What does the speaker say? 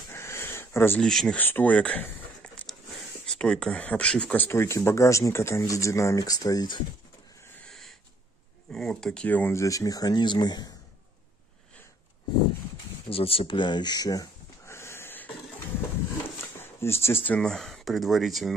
Различных стоек. Стойка, обшивка стойки багажника, там где динамик стоит. Вот такие вон здесь механизмы зацепляющие. Естественно, предварительно.